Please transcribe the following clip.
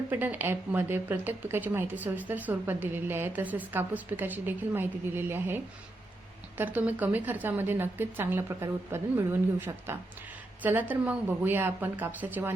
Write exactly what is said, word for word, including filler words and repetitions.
Pattern ॲपमध्ये प्रत्येक पिकाची माहिती सविस्तर स्वरूपात दिलेली आहे, तसेच कापूस पिकाची देखील माहिती दिलेली आहे. तर तुम्ही कमी खर्चामध्ये नक्कीच चांगल्या प्रकारे उत्पादन मिळवून घेऊ शकता. चला तर मग बघूया आपण कापसाचे वाण.